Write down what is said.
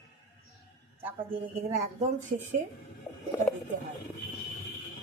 চাপা দিয়ে রেখে দিলাম, একদম শেষে এটা দিতে হয়।